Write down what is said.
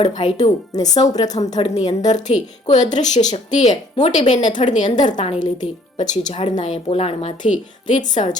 ફાટ્યું ને સૌ પ્રથમ થડની અંદરથી કોઈ અદૃશ્ય શક્તિએ મોટી બેનને થડની અંદર તાણી લીધી. પછી ઝાડના એ પોલાણમાંથી રીતસર.